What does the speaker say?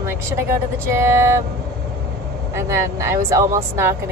Like, should I go to the gym? And then I was almost not going to